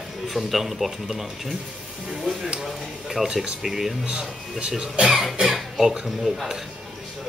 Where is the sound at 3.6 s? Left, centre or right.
Centre.